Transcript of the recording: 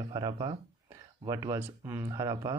Harappa. What was Harappa?